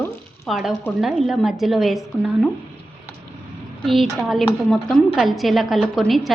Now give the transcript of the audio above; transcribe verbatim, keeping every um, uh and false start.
పాడవకుండా ఇలా మధ్యలో వేసుకున్నాను. ఈ తాలింపు మొత్తం కలిసేలా కలుపుకొని.